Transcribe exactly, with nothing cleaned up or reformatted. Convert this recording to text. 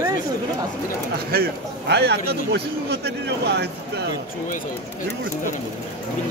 아유, 아니 아까도 멋있는 거 때리려고 아 진짜. 그 조에서 진 사람.